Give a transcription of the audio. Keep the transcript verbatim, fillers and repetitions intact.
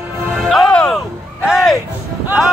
O H.